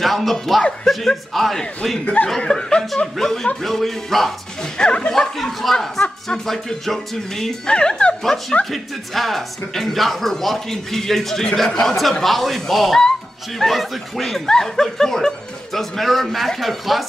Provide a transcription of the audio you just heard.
Down the block. She's Eileen Gilbert, and she really, really rocked. The walking class seems like a joke to me, but she kicked its ass and got her walking PhD. Then onto volleyball. She was the queen of the court. Does Merrimack have class?